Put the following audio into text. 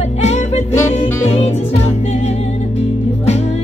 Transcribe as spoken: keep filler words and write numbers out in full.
But everything means nothing if I.